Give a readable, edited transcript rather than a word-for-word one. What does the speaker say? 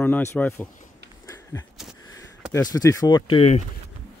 A nice rifle. The SVT 40.